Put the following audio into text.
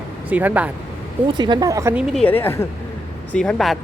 4,000 บาท อู้4,000 บาท เอาคันนี้ไม่ดีเหรอเนี่ย 4,000 บาท